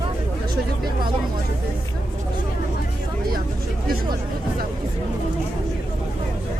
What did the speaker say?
А щось обірвало може десь. А як? Що таке не може бути завтра?